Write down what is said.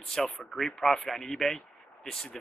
Sell for great profit on eBay. This is the